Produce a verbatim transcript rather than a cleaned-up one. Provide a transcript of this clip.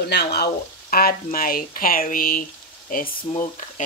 So now I'll add my curry uh, smoke.